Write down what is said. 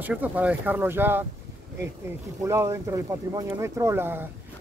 ¿Cierto? Para dejarlo ya estipulado dentro del patrimonio nuestro la